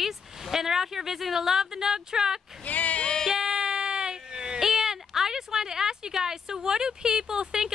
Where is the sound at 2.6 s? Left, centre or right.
Left.